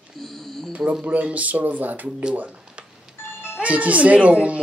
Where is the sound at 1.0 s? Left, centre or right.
Right.